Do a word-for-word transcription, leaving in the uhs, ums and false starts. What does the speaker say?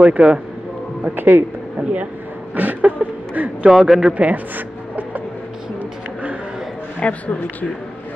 Like a, a cape. And Yeah. Dog underpants. Cute. Absolutely cute.